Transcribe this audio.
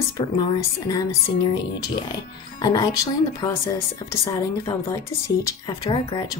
Brooke Morris, and I'm a senior at UGA. I'm actually in the process of deciding if I would like to teach after I graduate.